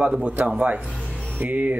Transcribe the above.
Do botão, vai. Isso.